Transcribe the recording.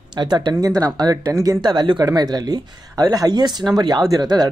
ಆಯಿತಾ? 10ಗಿಂತ, ಅಂದರೆ 10ಗಿಂತ ವ್ಯಾಲ್ಯೂ ಕಡಿಮೆ ಇದರಲ್ಲಿ, ಅದರಲ್ಲಿ ಹೈಯೆಸ್ಟ್ ನಂಬರ್ ಯಾವುದಿರುತ್ತೆ.